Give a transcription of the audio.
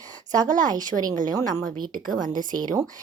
சகல ஐஸ்வர்யங்களையும் நம்ம வீட்டுக்கு வந்து சேரும்.